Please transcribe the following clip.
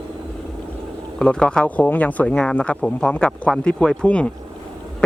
รถก็เข้าโค้งอย่างสวยงามนะครับผมพร้อมกับควันที่พวยพุ่ง